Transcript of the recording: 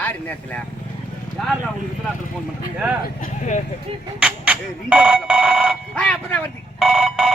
யார் நேரத்துல? யாருடா உனக்கு விஸ்வநாதத்துல ஃபோன் பண்றீங்க? ஏய், ரிங்கே வரலப்பா. அப்பதான் வருது.